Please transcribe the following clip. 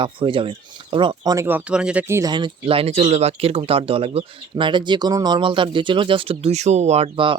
হয়ে যাবে। আপনারা অনেকে ভাবতে পারেন যে এটা কী লাইনে লাইনে চলবে বা কীরকম তার দেওয়া লাগবে। না, এটা যে কোনো নর্মাল তার দিয়ে চলবে, জাস্ট 200 ওয়াট বা।